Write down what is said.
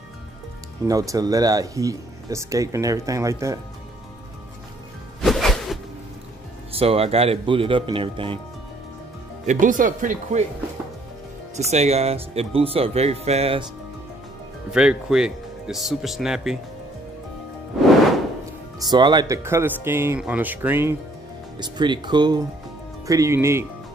You know, to let out heat escape and everything like that. So I got it booted up and everything. It boots up pretty quick, to say, guys. It boots up very fast, very quick. It's super snappy. So I like the color scheme on the screen. It's pretty cool, pretty unique.